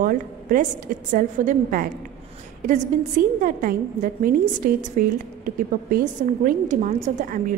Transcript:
Braced itself for the impact. It has been seen that time that many states failed to keep a pace on growing demands of the ambulance.